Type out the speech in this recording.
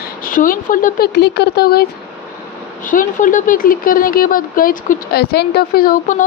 Show in folder पे click करता हूँ guys. Show in folder पे क्लिक करने के बाद गाइस कुछ ऐसा इंटरफेस ओपन।